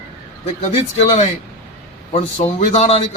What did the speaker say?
ते कधीच केलं नाही, पण संविधान आणि